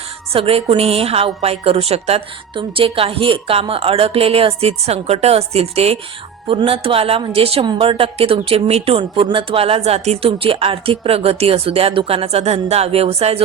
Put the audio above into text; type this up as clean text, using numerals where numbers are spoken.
सगळे कुणीही हा उपाय करू शकतात. तुमचे काही कामं अडकलेले असतील, संकट असतील, ते पूर्णत्वाला म्हणजे 100% तुमचे मिटून पूर्णत्वाला जातील. तुमची आर्थिक प्रगती असू द्या, दुकानाचा धंदा, व्यवसाय जो.